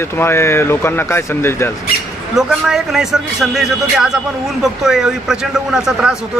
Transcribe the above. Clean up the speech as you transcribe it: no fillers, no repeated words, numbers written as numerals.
तुम्हाला लोकांना काय संदेश द्याल? लोकांना एक नैसर्गिक संदेश देतो की आज आपण ऊन बघतोय, यावेळी प्रचंड उन्हाचा त्रास होतो.